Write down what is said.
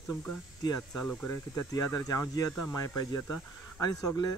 तुमकां तियात्र चालू करया, कित्याक तियात्राचेर हांव जियेता, माय पाय जियेता आनी सगळे.